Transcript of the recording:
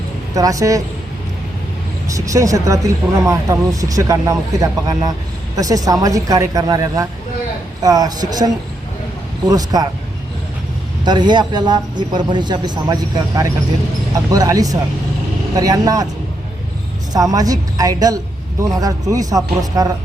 तर असे शिक्षण क्षेत्रातील पूर्ण महाराष्ट्रामधून शिक्षकांना, मुख्याध्यापकांना तसेच सामाजिक कार्य करणाऱ्यांना शिक्षण पुरस्कार, तर हे आपल्याला हे परभणीचे आपले सामाजिक कार्यकर्ते अकबर अली सर, तर यांना आज सामाजिक आयडल 2024 हा पुरस्कार.